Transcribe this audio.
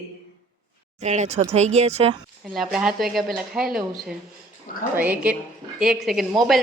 6:30 થઈ ગયા છે, એટલે આપણે 7 વાગ્યા પહેલાં ખાઈ લેવું છે. તો એક એક સેકન્ડ મોબાઈલ.